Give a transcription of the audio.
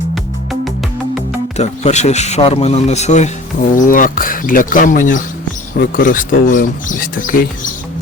Так, перший шар ми нанесли, лак для каменя використовуємо ось такий.